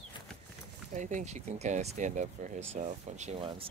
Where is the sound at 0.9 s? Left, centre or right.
Right.